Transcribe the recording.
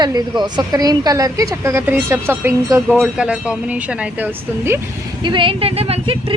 ఇదిగో, so cream కలర్కి చక్కగా 3 steps of pink gold colour combination అయితే వస్తుంది. ఇవి ఏంటంటే మనకి.